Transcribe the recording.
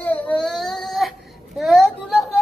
Douleur.